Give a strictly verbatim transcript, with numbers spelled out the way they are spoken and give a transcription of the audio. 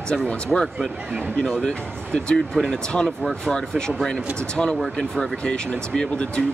It's everyone's work, but you know, the, the dude put in a ton of work for Artificial Brain and puts a ton of work in for Revocation, and to be able to do